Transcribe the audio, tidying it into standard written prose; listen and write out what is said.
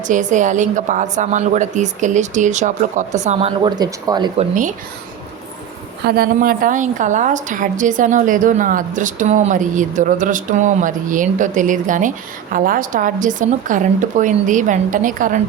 చేసేయాలి. ఇంకా పాత సామాన్లు కూడా తీసుకెళ్ళి స్టీల్ షాప్లో కొత్త సామాన్లు కూడా తెచ్చుకోవాలి కొన్ని, అదనమాట. ఇంకా అలా స్టార్ట్ చేశానో లేదో, నా అదృష్టమో మరి దురదృష్టమో మరి ఏంటో తెలియదు కానీ అలా స్టార్ట్ చేశాను, కరెంటు పోయింది. వెంటనే కరెంటు.